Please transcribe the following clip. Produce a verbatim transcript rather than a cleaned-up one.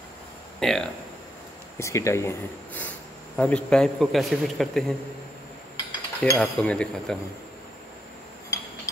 या इसकी डाइयाँ हैं। अब इस पाइप को कैसे फिट करते हैं ये आपको मैं दिखाता हूँ।